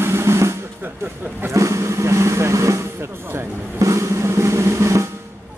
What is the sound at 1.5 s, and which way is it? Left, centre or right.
Vehicle, right.